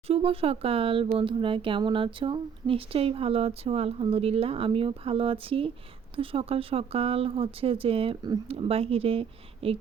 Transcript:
শুভ সকাল বন্ধুরা, কেমন আছো? নিশ্চয়ই ভালো আছো। আলহামদুলিল্লাহ, আমিও ভালো আছি। তো সকাল সকাল হচ্ছে যে বাহিরে।